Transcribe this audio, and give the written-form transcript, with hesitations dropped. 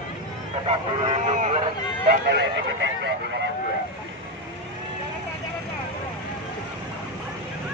Tetap dulu mundur, Bangkaya cukup panjang. Terima kasih ya.